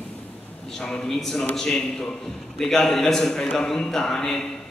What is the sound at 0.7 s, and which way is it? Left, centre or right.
A man's voice, centre.